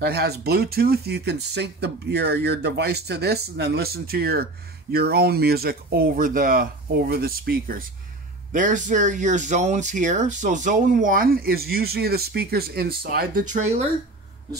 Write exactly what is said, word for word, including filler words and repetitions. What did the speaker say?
that has Bluetooth. You can sync the your, your device to this and then listen to your, your own music over the over the speakers. There's your, your zones here. So zone one is usually the speakers inside the trailer.